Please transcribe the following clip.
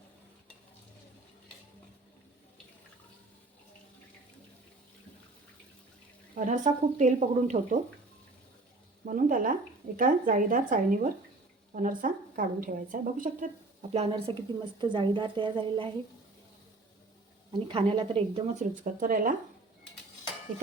अनारसा खूप तेल पकडून ठेवतो, म्हणून त्याला एका जाळीदार चाळणीवर अनारसा काढून ठेवायचा आहे. बघू शकतात आपला अनारसा किती मस्त जाळीदार तयार झालेला आहे आणि खाण्याला तर एकदमच रुचकर. तर याला